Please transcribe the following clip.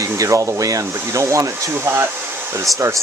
You can get it all the way in, but you don't want it too hot that it starts